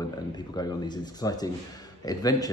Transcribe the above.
And people going on these exciting adventures.